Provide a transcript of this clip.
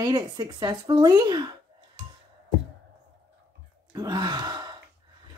Made it successfully.